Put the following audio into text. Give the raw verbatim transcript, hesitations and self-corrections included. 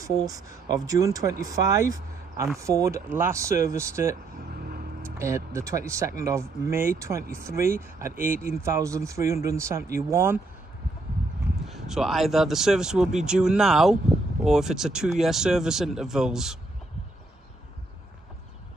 fourth of June twenty-five, and Ford last serviced it at the twenty-second of May twenty-three at eighteen thousand three hundred seventy-one. So either the service will be due now, or if it's a two-year service intervals.